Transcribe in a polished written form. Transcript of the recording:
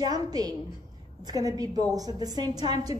Jumping. It's going to be both at the same time.